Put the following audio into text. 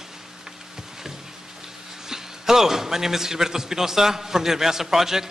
Hello, my name is Gilberto Espinosa from the Advancement Project.